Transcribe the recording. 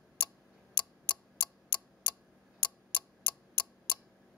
(no speech)